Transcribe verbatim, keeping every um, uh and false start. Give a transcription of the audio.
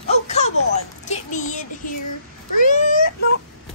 Oh, come on. Get me in here. No.